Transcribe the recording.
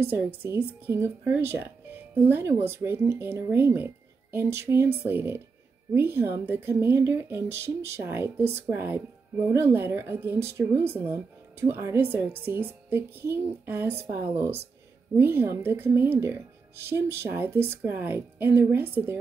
Artaxerxes, king of Persia. The letter was written in Aramaic and translated. Rehum the commander and Shimshai the scribe wrote a letter against Jerusalem to Artaxerxes the king as follows. Rehum the commander, Shimshai the scribe, and the rest of their